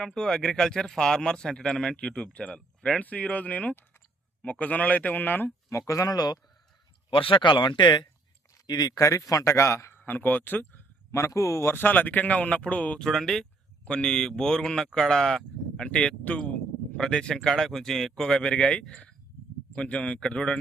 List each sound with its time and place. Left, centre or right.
0.0 s speech: centre
3.0 s speech: left
5.6 s speech: left
8.6 s speech: left
9.9 s speech: left
11.1 s speech: left
11.6 s speech: left
13.0 s speech: centre
15.9 s speech: centre